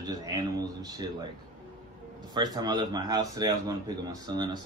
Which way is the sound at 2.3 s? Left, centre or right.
Centre.